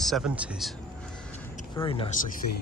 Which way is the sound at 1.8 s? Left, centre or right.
Centre.